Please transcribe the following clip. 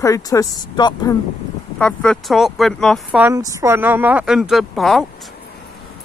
To stop and have a talk with my fans when I'm out and about.